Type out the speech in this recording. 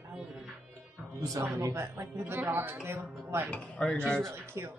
Ellie. A little Who's Ellie? bit. Like the daughter. They look like. She's All right, guys. really cute.